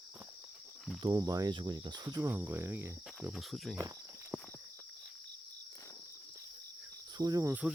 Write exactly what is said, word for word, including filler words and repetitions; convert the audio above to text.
너무 많이 죽으니까 소중한 거예요, 이게. 너무 소중해. 소중은 소중.